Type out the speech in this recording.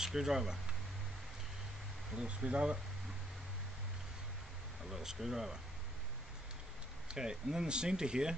Screwdriver. A little screwdriver. A little screwdriver. Okay, and then the center here.